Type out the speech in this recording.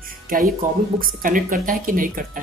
क्या ये comic book से कनेक्ट करता है कि नहीं करता है।